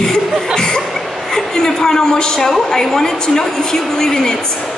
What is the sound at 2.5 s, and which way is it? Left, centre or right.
A woman's voice, centre.